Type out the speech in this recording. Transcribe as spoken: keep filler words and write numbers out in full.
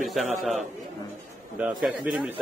मिरसांग आसा, काश्मीरी मिरसांग.